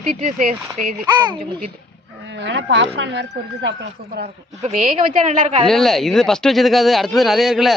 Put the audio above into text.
முத்திட்டு stage கொஞ்சம் முத்திட்டு. ஆனா popcorn மாதிரி பொரிச்சு சாப்பிடலாம், சூப்பரா இருக்கும். இப்ப வேக வச்சா நல்லா இருக்கும். இல்ல இல்ல, இது ஃபர்ஸ்ட் வச்சதுக்காது, அடுத்தது நிறைய இருக்குல்ல.